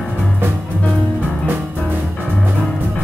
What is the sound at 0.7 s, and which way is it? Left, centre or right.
Music, left.